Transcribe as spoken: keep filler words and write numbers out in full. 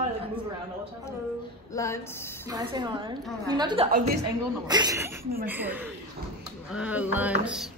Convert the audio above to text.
I like move around all the time. Hello. Lunch. Can I say hi? You know the ugliest angle in the world. Uh, lunch.